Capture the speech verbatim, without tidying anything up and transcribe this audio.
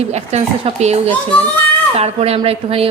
এক চান্সে সব পেয়েও গেছিলেন। তারপরে আমরা একটুখানি।